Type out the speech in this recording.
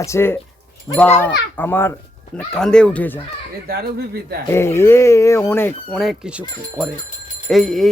আছে বা আমার কাঁধে উঠে যায়। এ অনেক অনেক কিছু করে। এই।